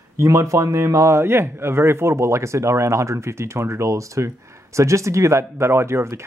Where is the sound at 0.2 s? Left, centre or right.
Right.